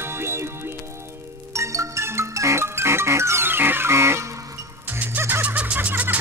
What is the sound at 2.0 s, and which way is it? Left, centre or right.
Music, right.